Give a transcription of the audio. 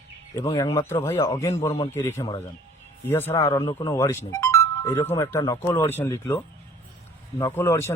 এবং একমাত্র ভাই অগেন বর্মনকে রেখে মারা যান। ইহা ছাড়া আর অন্য কোনো ওয়ারিশ নেই। এইরকম একটা নকল ওয়ারিশন লিখলো। নকল ওয়ারিশন।